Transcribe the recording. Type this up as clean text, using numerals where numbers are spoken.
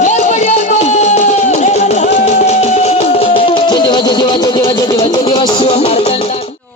जय देवा जय देवा जय देवा जय देवा जय देवा शिव मार्तंडा.